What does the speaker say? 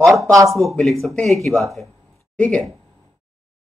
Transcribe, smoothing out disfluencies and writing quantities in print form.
और पासबुक भी लिख सकते हैं, एक ही बात है, ठीक है।